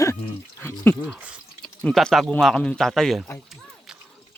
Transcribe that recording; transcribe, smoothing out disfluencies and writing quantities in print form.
Nagtatago nga kami ng tatay eh. Ay.